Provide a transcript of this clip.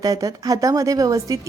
येतात. हातामध्ये व्यवस्थित.